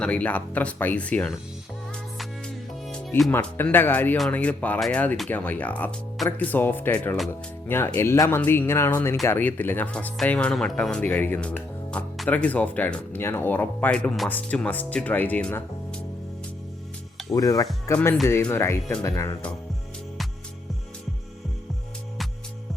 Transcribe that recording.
അറിയില്ല, അത്ര സ്പൈസിയാണ്. ഈ മട്ടന്റെ കാര്യമാണെങ്കിൽ പറയാതിരിക്കാൻ വയ്യ, അത്രയ്ക്ക് സോഫ്റ്റ് ആയിട്ടുള്ളത്. ഞാൻ എല്ലാ മന്തി ഇങ്ങനെയാണോ എന്ന് എനിക്കറിയത്തില്ല. ഞാൻ ഫസ്റ്റ് ടൈമാണ് മട്ടൻ മന്തി കഴിക്കുന്നത്. അത്രയ്ക്ക് സോഫ്റ്റാണ്. ഞാൻ ഉറപ്പായിട്ടും മസ്റ്റ് ട്രൈ ചെയ്യുന്ന ഒരു റെക്കമെൻഡ് ചെയ്യുന്ന ഒരു ഐറ്റം തന്നെയാണ് കേട്ടോ.